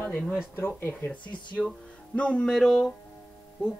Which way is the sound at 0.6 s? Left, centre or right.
Left.